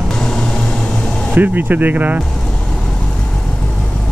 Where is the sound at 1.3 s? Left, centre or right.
Right.